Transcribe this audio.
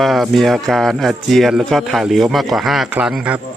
มีอาการอาเจียนแล้วก็ถ่ายเหลวมากกว่า 5 ครั้งครับ